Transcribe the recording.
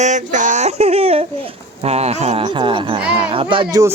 काय? हा हा हा हा हा आता ज्यूस.